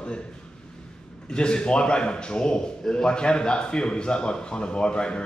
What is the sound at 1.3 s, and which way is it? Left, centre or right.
Speech, left.